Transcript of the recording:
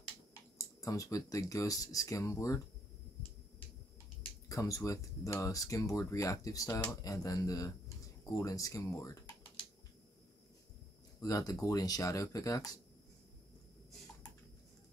Comes with the ghost skimboard. Comes with the skimboard reactive style and then the golden skimboard. We got the golden shadow pickaxe.